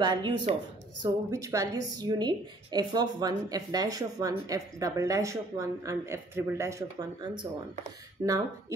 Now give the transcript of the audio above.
Values of, so which values you need? F of 1, f dash of 1, f double dash of 1 and f triple dash of 1 and so on. Now